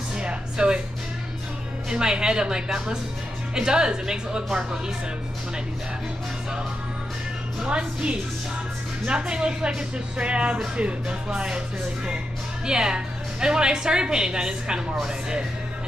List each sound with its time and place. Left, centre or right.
0.2 s music: right
1.9 s speech: centre
7.7 s speech: right
12.6 s speech: centre